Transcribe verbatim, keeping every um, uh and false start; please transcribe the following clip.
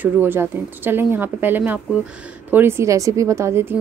शुरू हो जाते हैं। तो चलें यहाँ पे पहले मैं आपको थोड़ी सी रेसिपी बता देती हूँ।